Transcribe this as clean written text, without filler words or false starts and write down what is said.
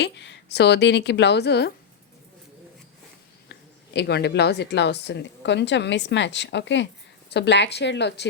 So దీనికి blouse ఇగోండి, blouse ఇట్లా వస్తుంది, కొంచెం miss match. Okay, so black షేడ్లో వచ్చింది.